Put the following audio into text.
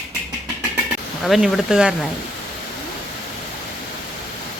അവൻ ഇവിടുത്തുകാരനായി.